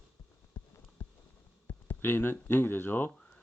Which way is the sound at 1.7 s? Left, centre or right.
Left.